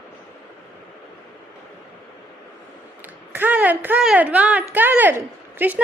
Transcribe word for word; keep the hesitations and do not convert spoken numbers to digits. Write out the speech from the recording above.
Colour, colour, what colour? Krishna.